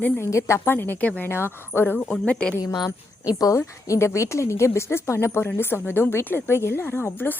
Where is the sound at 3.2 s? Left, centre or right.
Left.